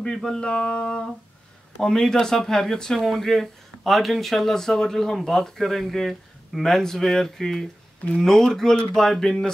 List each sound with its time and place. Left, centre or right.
0.0 s speech: centre